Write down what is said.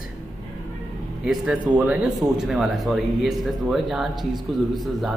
ये स्ट्रेस वो वाला है जो सोचने वाला है, सॉरी ये स्ट्रेस वो है जहाँ चीज़ को ज़रूरत से ज़्यादा।